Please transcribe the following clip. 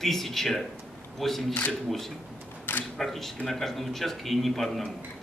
1088, то есть практически на каждом участке и не по одному.